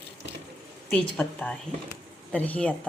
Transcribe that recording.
तेजपत्ता आहे. तर हे आता.